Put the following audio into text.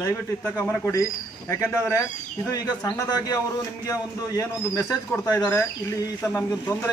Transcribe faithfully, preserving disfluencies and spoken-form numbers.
ದಯವಿಟ್ಟು ಇತ್ತ ಗಮನ ಕೊಡಿ. ಯಾಕೆಂತಂದರೆ ಇದು ಈಗ ಸಣ್ಣದಾಗಿ ಅವರು ನಿಮಗೆ ಒಂದು ಏನೊಂದು ಮೆಸೇಜ್ ಕೊಡ್ತಾ ಇದ್ದಾರೆ, ಇಲ್ಲಿ ಈ ಥರ ನಮಗೆ ತೊಂದರೆ.